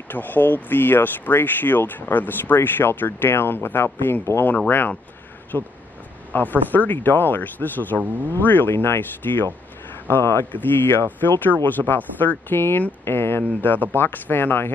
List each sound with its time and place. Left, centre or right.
0.1 s speech: left